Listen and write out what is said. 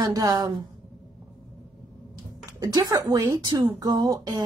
And a different way to go